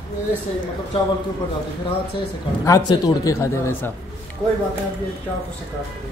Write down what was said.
ऐसे मतलब चावल के ऊपर डालते, फिर हाथ से ऐसे काटते। हाथ से तोड़ के खाते वैसा। कोई बात नहीं, आप ये चाकू से काट।